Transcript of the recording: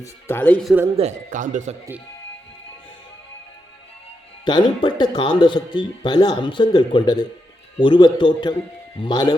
தலை சிறந்த காந்த சக்தி. தனிப்பட்ட காந்த சக்தி பல அம்சங்கள் கொண்டது. உருவத்தோற்றம், மனம்.